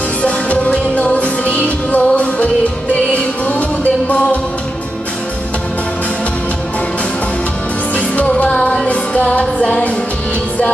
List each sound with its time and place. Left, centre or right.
0.2 s music: left
8.3 s music: left